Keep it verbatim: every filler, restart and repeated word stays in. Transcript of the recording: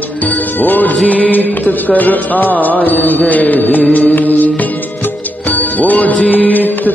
वो जीत कर आएंगे ही, वो जीत।